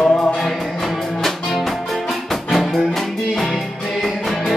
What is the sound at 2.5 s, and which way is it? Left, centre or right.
Music, centre.